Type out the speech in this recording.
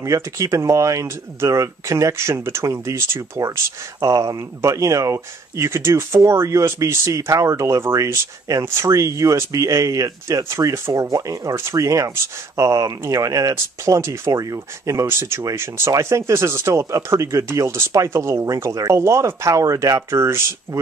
You have to keep in mind the connection between these two ports. But, you know, you could do 4 USB-C power deliveries and 3 USB-A at 3 to 4 or 3 amps, you know, and that's plenty for you in most situations. So I think this is still a pretty good deal despite the little wrinkle there. A lot of power adapters